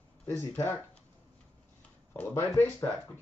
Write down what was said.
Busy pack. Followed by a base pack.